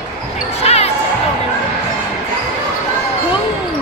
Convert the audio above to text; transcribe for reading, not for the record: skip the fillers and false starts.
Take a shot. Oh, they don't. Boom.